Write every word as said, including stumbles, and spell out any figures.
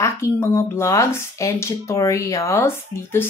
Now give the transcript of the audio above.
Aking mga vlogs and tutorials dito.